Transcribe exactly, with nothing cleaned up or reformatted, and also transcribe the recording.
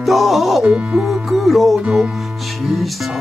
たおふくろの小さ。